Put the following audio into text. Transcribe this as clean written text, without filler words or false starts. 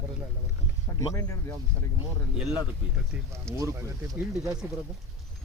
Demand ಇರೋದು ಯಾವುದು sir ಈಗ ಮೂರರಲ್ಲಿ? ಎಲ್ಲದಕ್ಕೂ ಇದೆ, ಮೂರಕ್ಕೂ ಇದೆ. ಈಲ್ಡ್ ಜಾಸ್ತಿ ಬರೋದು.